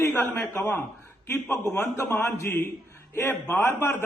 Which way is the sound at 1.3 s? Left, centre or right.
Left.